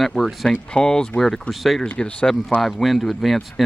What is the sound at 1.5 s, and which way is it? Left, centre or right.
Speech, centre.